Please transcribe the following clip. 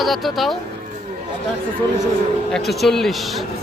যাচ্ছে তাও 140।